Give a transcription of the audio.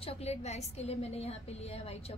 Chocolate wax के लिए मैंने यहाँ पे लिया है व्हाइट।